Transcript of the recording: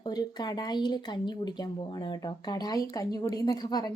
ഒരു കടായിൽ കഞ്ഞി കുടിക്കാൻ പോവാണ് കേട്ടോ. കടായി കഞ്ഞി കുടി എന്നൊക്കെ പറഞ്ഞ്.